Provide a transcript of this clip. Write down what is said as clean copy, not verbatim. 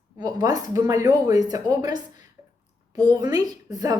У вас вимальовується образ повний.